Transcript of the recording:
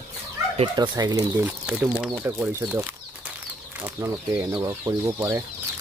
Tetracycline দিম। এইটো মোৰ মতে কৰিছোঁ দিয়ক, আপোনালোকে এনেকুৱা কৰিব পাৰে।